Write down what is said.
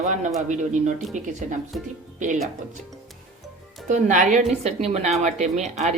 નવા નવા વિડીયોની નોટિફિકેશન આપ સુધી પહેલાં પહોંચે. તો નારિયેળની ચટણી બનાવવા માટે મેં આ